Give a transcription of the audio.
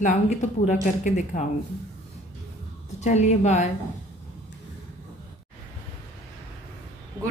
लाऊंगी तो पूरा करके दिखाऊंगी। तो चलिए बाय।